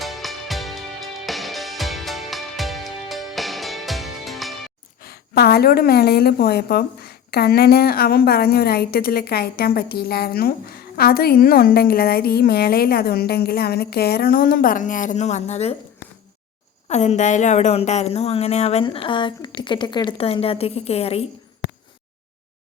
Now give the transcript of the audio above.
പാലോട് മേളയിൽ പോയപ്പം കണ്ണന് അവൻ പറഞ്ഞ ഒരു ഐറ്റത്തിൽ കയറ്റാൻ പറ്റിയില്ലായിരുന്നു. അത് ഇന്നുണ്ടെങ്കിൽ, അതായത് ഈ മേളയിൽ അതുണ്ടെങ്കിൽ അവന് കയറണമെന്നും പറഞ്ഞായിരുന്നു വന്നത്. അതെന്തായാലും അവിടെ ഉണ്ടായിരുന്നു. അങ്ങനെ അവൻ ടിക്കറ്റൊക്കെ എടുത്ത് അതിന്റെ അകത്തേക്ക് കയറി.